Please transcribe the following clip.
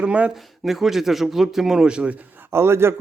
Мед, не хочеться, щоб хлопці морочились. Але дякую.